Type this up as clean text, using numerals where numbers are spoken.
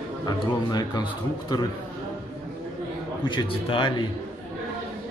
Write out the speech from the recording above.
Огромные конструкторы, куча деталей.